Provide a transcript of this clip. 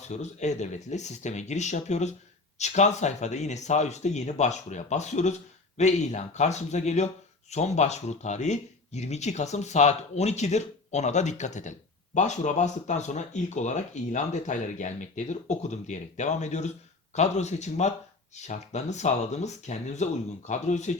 Basıyoruz. E-Devlet ile sisteme giriş yapıyoruz. Çıkan sayfada yine sağ üstte yeni başvuruya basıyoruz ve ilan karşımıza geliyor. Son başvuru tarihi 22 Kasım saat 12'dir. Ona da dikkat edelim. Başvura bastıktan sonra ilk olarak ilan detayları gelmektedir. Okudum diyerek devam ediyoruz. Kadro seçim var. Şartlarını sağladığımız kendimize uygun kadroyu seçiyoruz.